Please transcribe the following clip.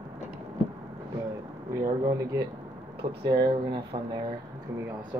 But we are going to get clips there. We're gonna have fun there. It's gonna be awesome.